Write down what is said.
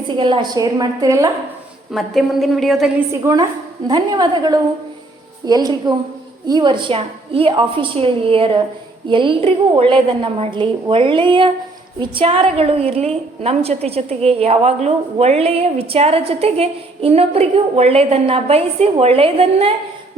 ಫ್ರೆಂಡ್ಸಿಗೆಲ್ಲ share ಮಾಡ್ತೀರಲ್ಲ. ಮತ್ತೆ ಮುಂದಿನ ವಿಡಿಯೋದಲ್ಲಿ ಸಿಗೋಣ. ಧನ್ಯವಾದಗಳು ಎಲ್ರಿಗೂ. ಈ ವರ್ಷ, ಈ ಆಫಿಷಿಯಲ್ ಇಯರ್ ಎಲ್ರಿಗೂ ಒಳ್ಳೆಯದನ್ನು ಮಾಡಲಿ, ಒಳ್ಳೆಯ ವಿಚಾರಗಳು ಇರಲಿ ನಮ್ಮ ಜೊತೆ ಜೊತೆಗೆ. ಯಾವಾಗಲೂ ಒಳ್ಳೆಯ ವಿಚಾರ ಜೊತೆಗೆ ಇನ್ನೊಬ್ಬರಿಗೂ ಒಳ್ಳೆಯದನ್ನು ಬಯಸಿ ಒಳ್ಳೆಯದನ್ನೇ.